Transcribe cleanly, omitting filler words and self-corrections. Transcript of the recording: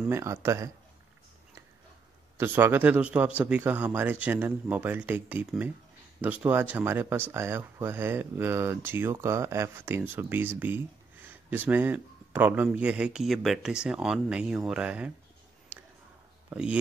में आता है। तो स्वागत है दोस्तों आप सभी का हमारे channel mobile take दीप में। दोस्तों आज हमारे पास आया हुआ है जियो का F320B, जिसमें प्रॉब्लम ये है कि ये बैटरी से ऑन नहीं हो रहा है। ये।